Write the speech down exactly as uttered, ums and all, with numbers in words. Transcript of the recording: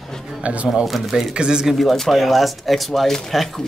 I just wanna open the base, 'cause this is gonna be like probably the last X Y pack we